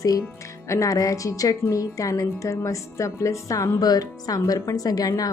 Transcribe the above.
नारळाची चटणी, त्यानंतर मस्त आपलं सांबर. सांबर पण सगळ्यांना.